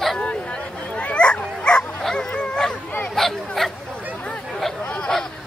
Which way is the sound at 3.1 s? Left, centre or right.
Centre.